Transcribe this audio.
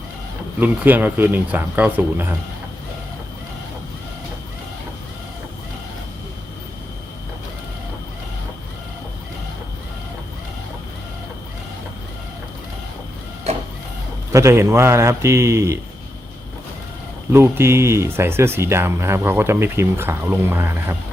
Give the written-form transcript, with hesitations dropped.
รุ่นเครื่องก็คือ 1390 นะครับ ก็จะเห็นว่านะครับที่ รูปที่ใส่เสื้อสีดำนะครับเขาก็จะไม่พิมพ์ขาวลงมานะครับ